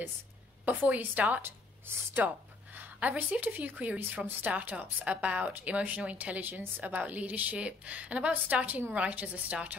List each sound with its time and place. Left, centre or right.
0.7 s a woman's voice: right
1.4 s a woman's voice: right
2.2 s a woman's voice: right